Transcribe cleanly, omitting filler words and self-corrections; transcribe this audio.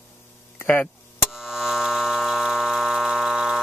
Go ahead.